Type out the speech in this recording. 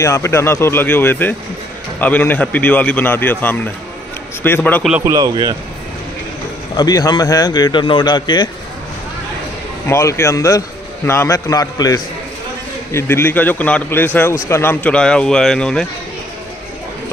यहाँ पे डायनासोर लगे हुए थे, अब इन्होंने हैप्पी दिवाली बना दिया सामने। स्पेस बड़ा खुला खुला हो गया है। अभी हम हैं ग्रेटर नोएडा के मॉल के अंदर, नाम है कनॉट प्लेस। ये दिल्ली का जो कनॉट प्लेस है उसका नाम चुराया हुआ है इन्होंने।